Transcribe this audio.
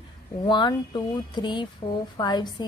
1 2 3 4 5 6।